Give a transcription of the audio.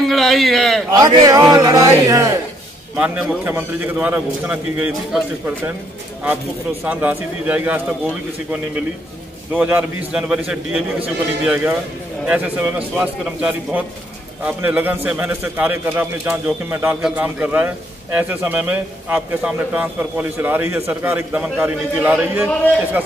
लड़ाई है, आगे और लड़ाई है। माननीय मुख्यमंत्री जी के द्वारा घोषणा की गई थी 25% आपको प्रोत्साहन राशि दी जाएगी, आज तक वो भी किसी को नहीं मिली। 2020 जनवरी से डीए भी किसी को नहीं दिया गया। ऐसे समय में स्वास्थ्य कर्मचारी बहुत अपने लगन से, मेहनत से कार्य कर रहा है, अपनी जान जोखिम में डाल कर काम कर रहा है। ऐसे समय में आपके सामने ट्रांसफर पॉलिसी ला रही है सरकार, एक दमनकारी नीति ला रही है। इसका।